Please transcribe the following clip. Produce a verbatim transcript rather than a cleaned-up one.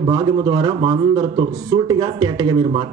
భాగము ద్వారా మా అందరితో సూటిగా తేటగా మీరు మాట్లాడారు.